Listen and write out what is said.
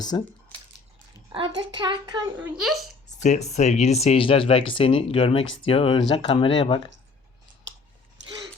Adı Tarkan Ulis. Sevgili seyirciler belki seni görmek istiyor. O yüzden kameraya bak.